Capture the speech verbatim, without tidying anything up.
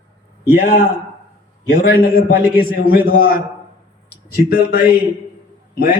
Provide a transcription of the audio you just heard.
या गेवराई नगरपालिकेचे उमेदवार शीतलताई महेश.